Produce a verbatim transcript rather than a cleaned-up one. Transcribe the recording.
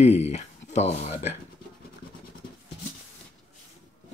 Thawed.